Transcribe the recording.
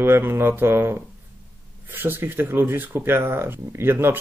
No to wszystkich tych ludzi skupia, jednoczy.